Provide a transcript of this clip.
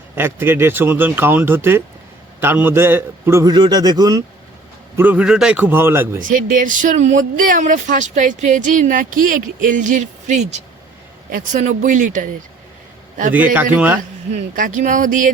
1 থেকে 150 মতন কাউন্ট হতে। তার মধ্যে পুরো ভিডিওটা দেখুন, পুরো ভিডিওটাই খুব ভালো লাগবে। সেই 150-র মধ্যে আমরা ফার্স্ট প্রাইজ পেয়েছি নাকি এলজির ফ্রিজ 190 লিটারের। এদিকে কাকিমা। কাকিমাও দিয়ে।